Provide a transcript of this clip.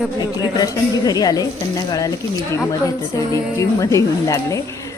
Actually Prashantji घरी आले, त्यांना कळालं की मी जिममध्ये, तर ते जिममध्ये येऊन लागले.